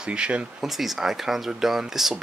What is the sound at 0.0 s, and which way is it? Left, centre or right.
Speech, centre.